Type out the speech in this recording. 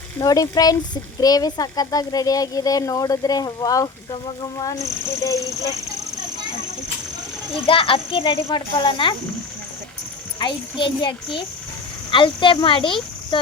ನೋಡಿ friends, gravy ಸಖತ್ತಾಗಿ ರೆಡಿಯಾಗಿದೆ. ನೋಡಿದ್ರೆ ವಾವ್, ಘಮ ಘಮ ಅನ್ನಿಸ್ತಿದೆ ಈಗಲೇ. ಈಗ ಅಕ್ಕಿ ರೆಡಿ ಮಾಡ್ಕೊಳ್ಳೋಣ. 5 ಕೆಜಿ ಅಕ್ಕಿ ಅಳತೆ ಮಾಡಿ.